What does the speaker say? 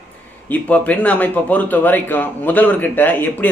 இப்போ பெண் அமைப்பை பொறுத்த வரைக்கும் முதல்வர்கிட்ட எப்படி